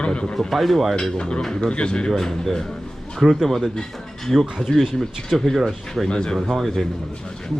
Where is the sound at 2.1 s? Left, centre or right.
Centre.